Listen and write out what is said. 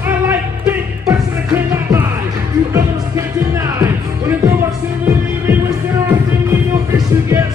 I like big butts and I cannot lie. You others can't deny. When a girl walks in, we stand around thinking your face you get.